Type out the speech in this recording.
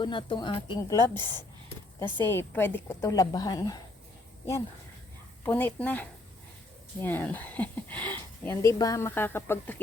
Na tong aking gloves kasi pwede ko to labahan. Yan. Punit na. Yan. Yan, 'di ba? Makakapagtakip.